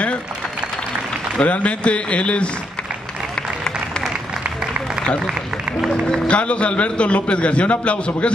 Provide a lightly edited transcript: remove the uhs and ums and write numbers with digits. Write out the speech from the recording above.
Realmente él es Carlos Alberto López García. Un aplauso, porque es